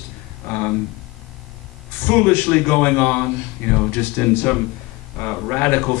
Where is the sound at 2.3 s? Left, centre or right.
Left.